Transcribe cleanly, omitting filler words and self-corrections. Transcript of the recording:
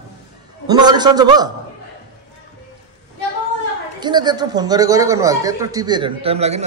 उमा अलिक सन्चो भयो? किन त्यत्रो फोन गरेको गरेको गर्नुभएको? त्यत्रो टिभी हेऱ्यो भने टाइम लागेन।